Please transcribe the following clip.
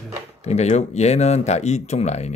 그러니까 얘는 다 이쪽 라인이에요.